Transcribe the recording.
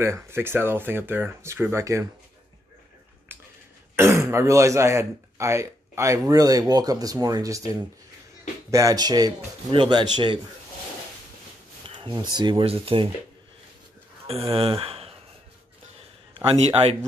Fix that little thing up there, screw it back in. I realized I really woke up this morning just in bad shape, real bad shape. Let's see, where's the thing? I